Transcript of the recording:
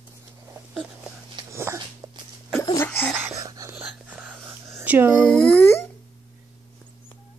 Joe.